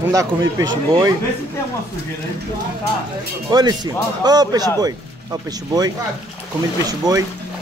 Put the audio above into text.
Vamos dar comida de peixe boi. Vê se tem alguma sujeira aí. Ô, Licinho. Ô, peixe boi. Ó, o peixe boi. Comida de peixe boi.